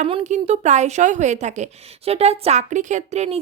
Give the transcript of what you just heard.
এমন কিন্তু প্রায়শই হয়ে থাকে। সেটা চাকরি ক্ষেত্রে।